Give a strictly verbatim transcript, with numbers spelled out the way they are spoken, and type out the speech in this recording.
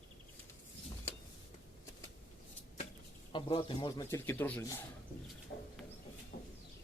А брати можна тільки дружину.